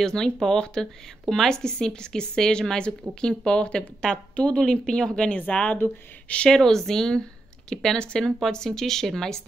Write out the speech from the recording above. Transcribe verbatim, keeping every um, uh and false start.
Não importa, por mais que simples que seja, mas o, o que importa é tá tudo limpinho, organizado, cheirosinho. Que pena que você não pode sentir cheiro, mas tá.